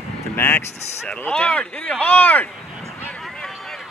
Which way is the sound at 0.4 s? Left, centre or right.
Left.